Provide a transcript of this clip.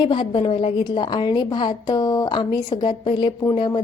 भात बनवायला घेतला. आळणी भात आम्ही सगळ्यात पहिले पुण्यामध्ये.